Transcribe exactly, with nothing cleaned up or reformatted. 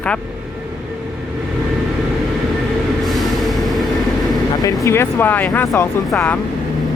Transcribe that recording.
ครับ อ่าเป็น คิว เอส วาย ห้าสองศูนย์สาม